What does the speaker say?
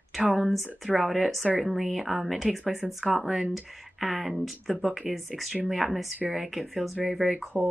tones throughout it, certainly. It takes place in Scotland, and the book is extremely atmospheric. It feels very, very cold.